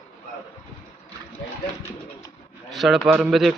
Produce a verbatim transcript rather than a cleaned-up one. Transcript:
साडेपाच.